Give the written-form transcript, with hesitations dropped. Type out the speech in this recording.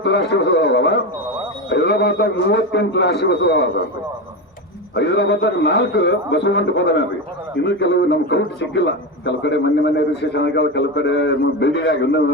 ರಾಷ್ಟ್ರೀಯ ಬಸವ ಅದಾವ. ಹೈದರಾಬಾದ್ದಾಗ 38 ರಾಷ್ಟ್ರೀಯ ಬಸವ ಅದಾವ. ಹೈದರಾಬಾದ್ದಾಗ 4 ಬಸವ ಮಂಟಪ ಅದಾವ. ಇನ್ನು ಕೆಲವು ನಮ್ ಕೌಂಟ್ ಸಿಕ್ಕಿಲ್ಲ. ಕೆಲವು ಕಡೆ ಮೊನ್ನೆ ಮೊನ್ನೆ ರಿಜಿಸ್ಟ್ರೇಷನ್ ಆಗ್ಯಾವ, ಕೆಲವು ಕಡೆ ಬಿಲ್ಡಿಂಗ್ ಆಗಿ ಇನ್ನೂ.